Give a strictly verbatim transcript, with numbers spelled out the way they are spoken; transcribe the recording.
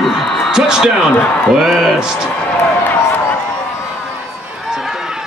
Touchdown, West.